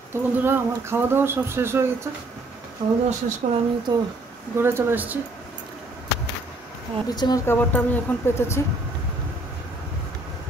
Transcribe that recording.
তো বন্ধুরা, আমার খাওয়া দাওয়া সব শেষ হয়ে গেছে। খাওয়া দাওয়া শেষ করে আমি তো ঘরে চলে এসেছি। বিছানার কাভারটা আমি এখন পেতেছি।